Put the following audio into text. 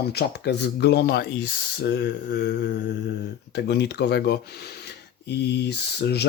Czapkę z glona i z tego nitkowego i z